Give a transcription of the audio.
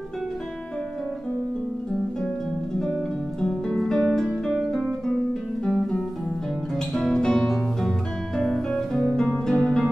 (no speech)